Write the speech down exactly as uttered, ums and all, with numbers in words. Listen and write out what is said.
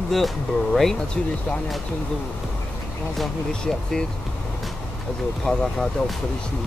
The Brain. Natürlich, Daniel hat schon so ein paar Sachen richtig erzählt. Also ein paar Sachen hat er auch völlig.